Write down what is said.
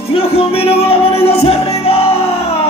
Nos convino con la manita hacia arriba.